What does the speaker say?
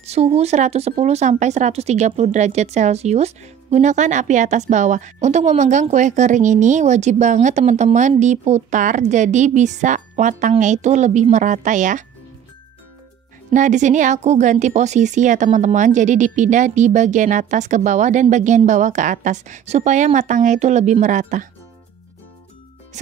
Suhu 110 sampai 130 derajat Celcius. Gunakan api atas bawah. Untuk memanggang kue kering ini wajib banget teman-teman diputar, jadi bisa matangnya itu lebih merata ya. Nah, di sini aku ganti posisi ya teman-teman. Jadi dipindah di bagian atas ke bawah dan bagian bawah ke atas supaya matangnya itu lebih merata.